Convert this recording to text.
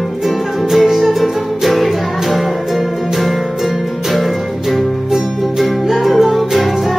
ทำให้ฉันทำไม่ได้ แล้วลอง